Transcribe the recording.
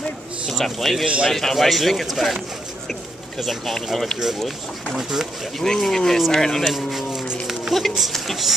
Since I'm playing it, Why do you think it's better? Because I'm common I went through it. Woods. You went through it? You make a good case. Alright, I'm in. What?